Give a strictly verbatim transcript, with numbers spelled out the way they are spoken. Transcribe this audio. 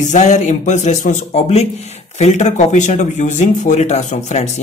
Desired impulse response oblique filter coefficient of using Fourier transform. Friends.